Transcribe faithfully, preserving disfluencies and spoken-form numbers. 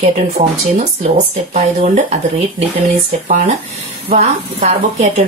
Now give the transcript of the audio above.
Cation form ചെയ്യുന്നു. Slow step ആയതുകൊണ്ട് അത് റേറ്റ് ഡിറ്റർമിനിങ് സ്റ്റെപ്പാണ്. അപ്പൊ ആ കാർബോകാറ്റോൺ.